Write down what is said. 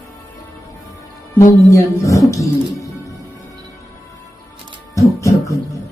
목련 후기. 복효근.